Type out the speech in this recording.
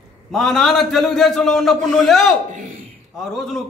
మా నాన్న తెలుగుదేశంలో ఉన్నప్పుడు నువ్వు లేవు. ఆ రోజు నువ్వు.